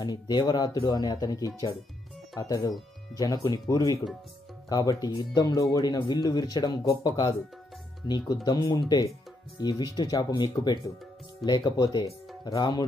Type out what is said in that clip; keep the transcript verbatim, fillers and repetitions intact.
అని దేవరాతుడు అనే అతనికి ఇచ్చాడు. అతడు జనకుని పూర్వీకుడు. కాబట్టి యుద్ధంలో ఓడిన విల్లు విరచడం గొప్ప కాదు. నీకు దమ్ముంటే ఈ విష్ణు చాపం ఎక్కుపెట్టు, లేకపోతే రాముడు.